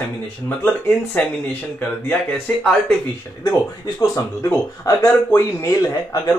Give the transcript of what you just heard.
मतलब इंसेमिनेशन कर दिया, कैसे? आर्टिफिशियल। देखो इसको समझो, देखो अगर कोई मेल है, अगर